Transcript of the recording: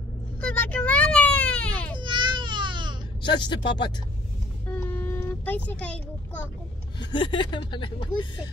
Šta ćete papat? Pajseka i koku. Ma nemoj. Guseka.